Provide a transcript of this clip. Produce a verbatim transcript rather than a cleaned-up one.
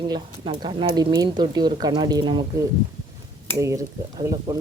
நான் கண்ணாடி மீன் தொட்டி ஒரு கண்ணாடி நமக்கு இது இருக்குது, அதில் கொண்டு.